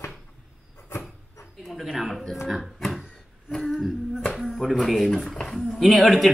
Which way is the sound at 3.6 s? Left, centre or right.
Centre.